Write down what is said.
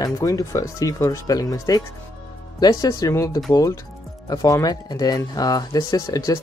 I'm going to see for spelling mistakes. Let's just remove the bold format, and then let's just adjust.